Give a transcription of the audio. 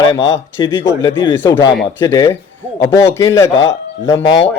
တိုင်းမှာခြေသီးကုတ်လက်သီးတွေဆုပ်ထားမှာဖြစ်တယ်အပေါ်ကင်းလက်ကလက်မောင်း။